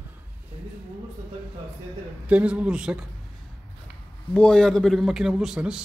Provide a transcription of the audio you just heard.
Temiz bulunursa tabii tavsiye ederim. Temiz bulursak, bu ayarda böyle bir makine bulursanız.